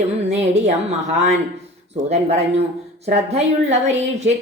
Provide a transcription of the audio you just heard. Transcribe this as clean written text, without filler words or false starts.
നേടിയ മഹാൻ. സൂതൻ പറഞ്ഞു, ശ്രദ്ധയുള്ള പരീക്ഷിത്.